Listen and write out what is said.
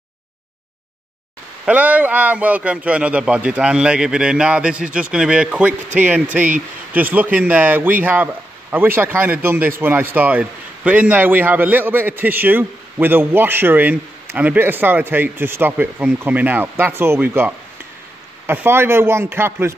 Hello and welcome to another Bodgit and Leggit video. Now this is just going to be a quick TNT. Just look in there, we have, I wish I kind of done this when I started, but in there we have a little bit of tissue with a washer in and a bit of sellotape to stop it from coming out. That's all we've got. A 501 capless